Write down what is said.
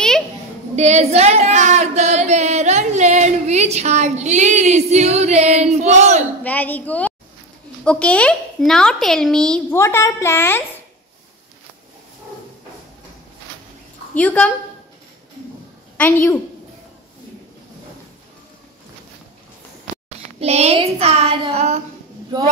Desert are the barren land which hardly receive rainfall. Very good. Okay, now tell me, what are plains? You come and you. Plains are a